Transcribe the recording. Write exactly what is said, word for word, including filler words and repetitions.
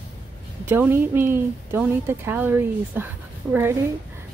Don't eat me. Don't eat the calories, right?